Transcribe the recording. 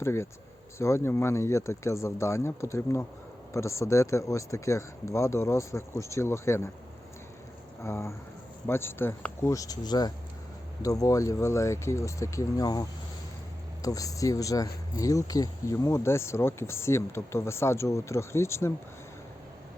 Привіт! Сьогодні в мене є таке завдання, потрібно пересадити ось таких два дорослих кущі лохини. Бачите, кущ вже доволі великий, ось такі в нього товсті вже гілки, йому десь років 7, тобто висаджував трьохрічним.